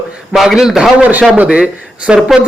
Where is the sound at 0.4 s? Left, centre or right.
Centre.